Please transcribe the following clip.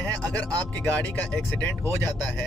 हैं। अगर आपकी गाड़ी का एक्सीडेंट हो जाता है।